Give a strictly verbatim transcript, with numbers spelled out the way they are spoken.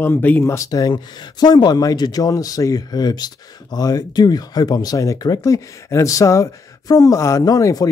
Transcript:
one B Mustang, flown by Major John C. Herbst. I do hope I'm saying that correctly. And it's uh, from uh, nineteen forty.